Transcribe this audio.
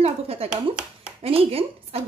ፍላጎት ተጠቀሙት። እኔ ግን